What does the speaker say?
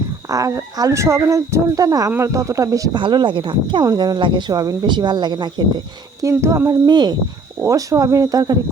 আর আলু সোয়াবিনের ঝোলটা না আমার ততটা বেশি ভালো লাগে না, কেমন যেন লাগে, সোয়াবিন বেশি ভালো লাগে না খেতে। কিন্তু আমার মেয়ে, ওর সোয়াবিনের তরকারি।